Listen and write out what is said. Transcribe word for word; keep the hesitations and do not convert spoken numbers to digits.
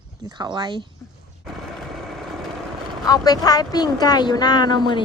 กินข้าวไว้ ออกไปขายปิ้งไก่อยู่หน้าเนาะมื้อนี้.